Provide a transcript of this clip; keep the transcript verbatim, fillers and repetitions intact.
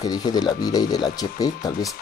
Que dije de la vida y del H P, tal vez.